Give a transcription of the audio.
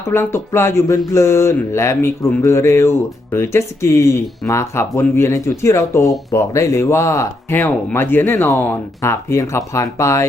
กำลังตกปลาอยู่เพลินๆและมีกลุ่มเรือเร็ว หรือเจ็ตสกี มาขับวนเวียนในจุดที่เราตกบอกได้เลยว่าแห้วมาเยือนแน่นอน หากเพียงขับผ่านไป